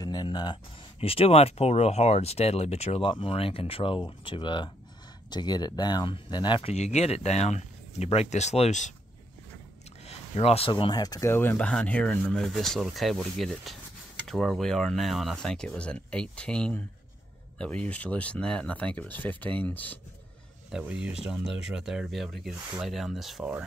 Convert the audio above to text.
And then you still have to pull real hard steadily, but you're a lot more in control to get it down. Then after you get it down, you break this loose. You're also going to have to go in behind here and remove this little cable to get it to where we are now. And I think it was an 18 that we used to loosen that, and I think it was 15s that we used on those right there to be able to get it to lay down this far.